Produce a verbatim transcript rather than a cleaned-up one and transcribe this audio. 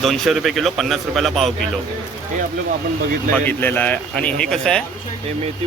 दोनशे रुपये किलो, पन्नास रुपयाला पाव किलो. हे आपलं आपण बघितलं. बघितलेलं आहे. आणि हे कसं आहे? हे मेथी.